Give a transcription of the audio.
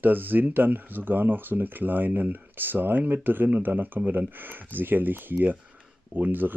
Da sind dann sogar noch so eine kleinen Zahlen mit drin und danach können wir dann sicherlich hier unsere